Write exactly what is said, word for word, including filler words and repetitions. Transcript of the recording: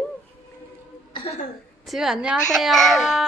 지우 안녕하세요.